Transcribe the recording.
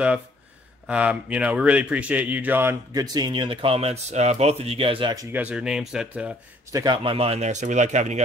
Stuff. You know, we really appreciate you, John. Good seeing you in the comments. Both of you guys, actually. You guys are names that stick out in my mind there. So we like having you guys.